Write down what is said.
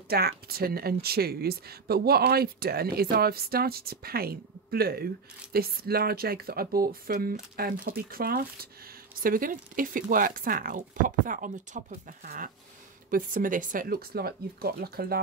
Adapt and choose. But what I've done is I've started to paint blue this large egg that I bought from Hobbycraft. So we're going to, if it works out, pop that on the top of the hat with some of this, so it looks like you've got like a